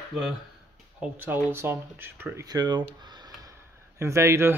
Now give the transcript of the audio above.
The hotels on, which is pretty cool. Invader.